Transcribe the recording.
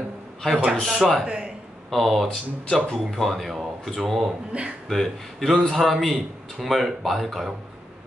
还很帅。对。 진짜 불공평하네요. 그죠? 네, 이런 사람이 정말 많을까요?